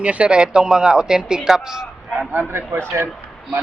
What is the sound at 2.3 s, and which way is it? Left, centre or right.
Speech, right.